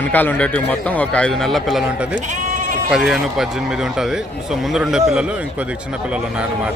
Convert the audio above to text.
వెనకాల ఉండేటివి మొత్తం ఒక 5 నెలల పిల్లలు ఉంటుంది, 15, 18 ఉంటుంది. సో ముందు రెండు పిల్లలు, ఇంకొద్ది చిన్న పిల్లలు ఉన్నాయన్నమాట.